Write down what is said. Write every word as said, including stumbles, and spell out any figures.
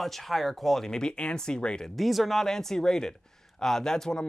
Much higher quality, maybe ANSI rated. These are not ANSI rated. Uh, that's one of